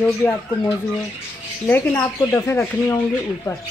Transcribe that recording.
जो भी आपको मौजू हो, लेकिन आपको डफें रखनी होंगी ऊपर।